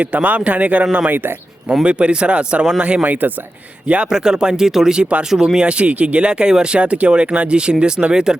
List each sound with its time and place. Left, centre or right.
0.0 s speech: right
3.0 s speech: right
4.1 s speech: centre; by 6.2 s right
6.2 s speech: centre